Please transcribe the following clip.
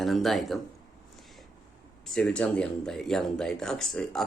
Yanındaydım. Sevilcan da yanındaydı.